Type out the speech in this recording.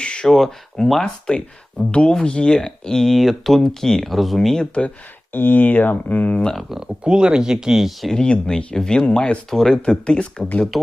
Що масти довгі і тонкі, розумієте? І кулер, який рідний, він має створити тиск для того,